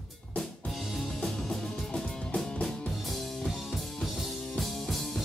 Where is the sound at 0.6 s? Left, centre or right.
Centre.